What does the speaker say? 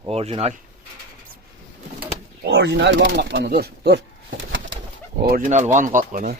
Orijinal. Orijinal Van kaplanı, dur dur. Orijinal Van kaplanı.